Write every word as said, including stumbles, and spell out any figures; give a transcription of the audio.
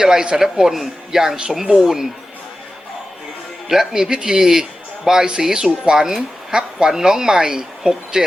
ยาลัยสารพลอย่างสมบูรณ์ และมีพิธีบายศรีสู่ขวัญฮับขวัญน้องใหม่ หกเจ็ด